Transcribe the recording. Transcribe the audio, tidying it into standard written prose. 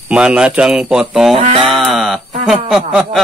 Mana cang foto tah.